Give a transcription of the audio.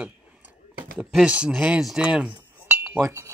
The piston, hands down, by